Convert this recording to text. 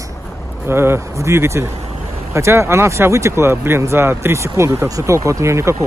в двигатель. Хотя она вся вытекла, блин, за 3 секунды, так что толку от нее никакого.